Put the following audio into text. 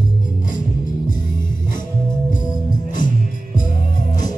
(no speech)